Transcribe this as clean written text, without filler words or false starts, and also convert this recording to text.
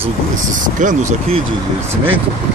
Esses canos aqui de cimento.